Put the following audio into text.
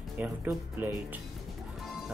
You have to play it.